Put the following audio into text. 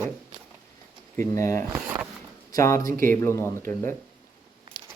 പിന്നെ ചാർജിങ് കേബിളൊന്ന് വന്നിട്ടുണ്ട്.